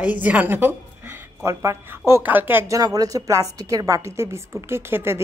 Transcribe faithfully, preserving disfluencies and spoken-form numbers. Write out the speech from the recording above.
এই জানো কলপাট। ও কালকে একজনা বলেছে প্লাস্টিকের বাটিতে বিস্কুটকে খেতে।